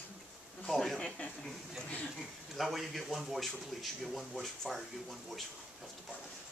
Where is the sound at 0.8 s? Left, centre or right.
Centre.